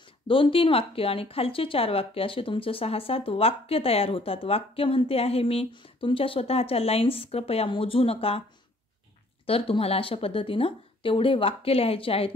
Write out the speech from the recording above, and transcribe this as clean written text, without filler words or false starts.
2-3 वाक्य आणि खालचे 4 वाक्य असे तुमचं 6-7 वाक्य तयार होतात. वाक्य म्हणते आहे मी, तुमच्या स्वतःच्या लाईन्स कृपया मोजू नका. तर तुम्हाला अशा पद्धतीनं तेवढे वाक्य लिहायचे आहेत.